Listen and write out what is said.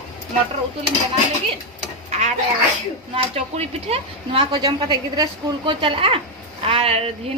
ᱢᱚᱴᱚᱨ ᱩᱛᱩ ᱞᱤᱧ ᱵᱮᱱᱟᱣ ᱞᱟᱹᱜᱤᱫ ᱟᱨ ᱱᱚᱣᱟ ᱪᱚᱠᱩᱲᱤ ᱯᱤᱴᱷᱟᱹ, ᱱᱚᱣᱟ ᱠᱚ ᱡᱚᱢ ᱠᱟᱛᱮ ᱜᱤᱫᱽᱨᱟᱹ ᱥᱠᱩᱞ ᱠᱚ ᱪᱟᱞᱟᱜᱼᱟ᱾ ᱟᱨ।